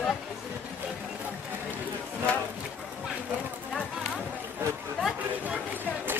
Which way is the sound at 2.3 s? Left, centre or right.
Centre.